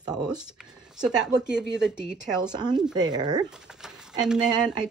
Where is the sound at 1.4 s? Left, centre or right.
Centre.